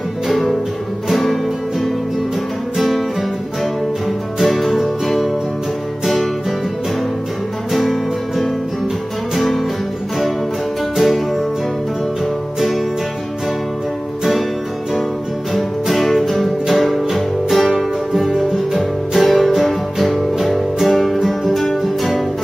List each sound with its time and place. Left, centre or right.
0.3 s music: centre
4.4 s music: centre
7.7 s music: centre
11.0 s music: centre
12.5 s music: centre
15.5 s music: centre